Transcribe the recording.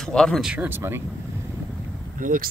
A lot of insurance money. It looks